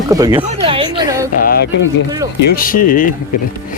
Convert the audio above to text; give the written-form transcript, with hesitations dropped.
거든요. 알면은 아, 그런 게 역시 그래.